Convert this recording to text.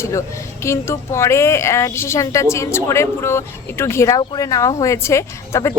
ছিল, কিন্তু পরে ডিসিশনটা চেঞ্জ করে পুরো একটু ঘেরাও করে নেওয়া হয়েছে। তবে।